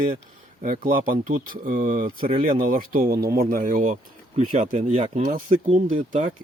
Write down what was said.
Клапан тут це реле налаштовано, можна його включати як на секунди, так.